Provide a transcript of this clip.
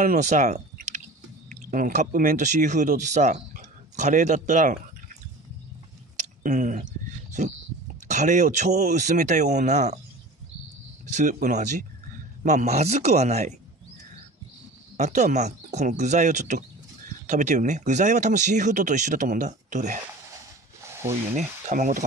のさ、カップ麺とシーフードとさ、カレーだったら、うん、そのカレーを超薄めたようなスープの味。まあ、まずくはない。あとはまあ、この具材をちょっと食べてみるね。具材は多分シーフードと一緒だと思うんだ。どれ？こういうね、卵とか。